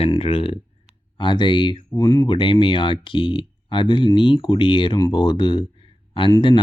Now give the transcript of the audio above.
சென்று அதை உன் உடைமையாக்கி அதில் நீ குடியேறும்போது அந்த.